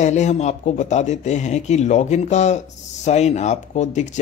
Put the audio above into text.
पहले हम आपको बता देते हैं कि लॉगिन का साइन आपको दिख।